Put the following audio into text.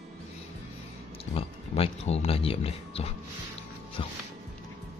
Vâng, back home đa nhiệm đây rồi. Xong.